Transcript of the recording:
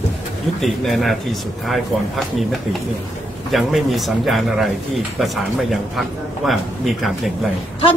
ยุติในนาทีสุดท้ายก่อนพรรคมีมติเนี่ยยังไม่มีสัญญาณอะไรที่ประสานมายังพรรคว่ามีการเปลี่ยนแปลง